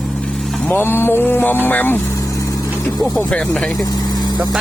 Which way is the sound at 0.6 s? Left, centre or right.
Left.